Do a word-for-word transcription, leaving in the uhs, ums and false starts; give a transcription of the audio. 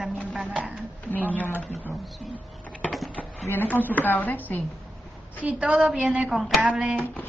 También para niños más que todo, sí. ¿Viene con su cable? Sí. Sí, todo viene con cable.